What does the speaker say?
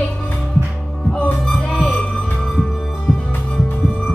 Okay.